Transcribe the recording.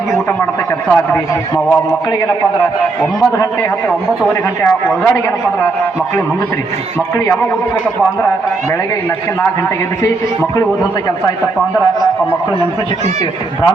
ಊಟ ಮಾಡೋಂಥ ಕೆಲಸ ಆಗಲಿ. ಮಕ್ಕಳಿಗೆ ಏನಪ್ಪ ಅಂದ್ರೆ 9 ಗಂಟೆ 10, 9:30 ಗಂಟೆ ಒಳಗಡೆಗೆ ಏನಪ್ಪ ಅಂದ್ರೆ ಮಕ್ಕಳಿಗೆ ಮಂಗಿಸ್ರಿ. ಮಕ್ಕಳಿಗೆ ಯಾವಾಗ ಓದಿಸ್ಬೇಕಪ್ಪ ಅಂದ್ರೆ ಬೆಳಗ್ಗೆ 4 ಗಂಟೆಗೆ ಎಬ್ಬಿಸಿ ಮಕ್ಕಳಿಗೆ ಓದುವಂಥ ಕೆಲಸ ಆಯ್ತಪ್ಪ ಅಂದ್ರೆ ಆ ಮಕ್ಕಳ ನೆನಪಿನ ಶಕ್ತಿ ಹೆಚ್ಚು.